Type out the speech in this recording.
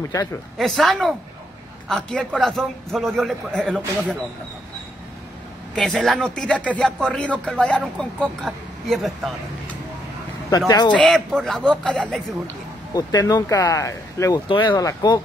Muchachos. Es sano. Aquí el corazón solo Dios lo conoce al hombre. Que esa es la noticia que se ha corrido, que lo hallaron con coca y eso es todo. Santiago, lo sé por la boca de Alexis Urbina. ¿Usted nunca le gustó eso, la coca?